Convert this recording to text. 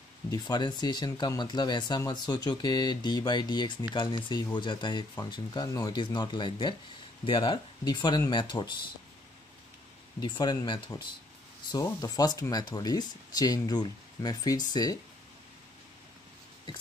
Differentiation का मतलब ऐसा मत सोचो कि d by D x निकालने से ही हो जाता है एक फंक्शन का। No, it is not like that. There are different methods. So the first method is chain rule. मैं फिर से।